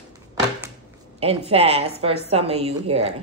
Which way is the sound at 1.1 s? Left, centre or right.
Right.